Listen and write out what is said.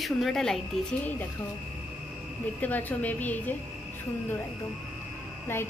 সুন্দর একটা লাইট দিয়েছি, এই দেখো দেখতে পাচ্ছ মেবি, এই যে সুন্দর একদম লাইট।